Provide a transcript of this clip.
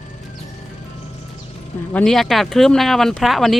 วันนี้อากาศครึ้มนะคะ วันพระวันนี้